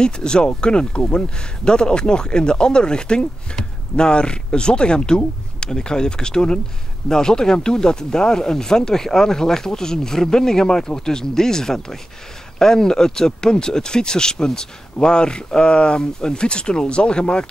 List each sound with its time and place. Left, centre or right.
0.0 s speech: left